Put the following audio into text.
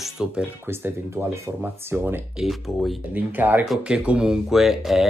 Per questa eventuale formazione e poi l'incarico, che comunque è